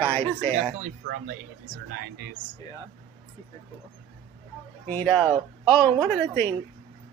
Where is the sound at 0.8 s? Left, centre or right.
Right.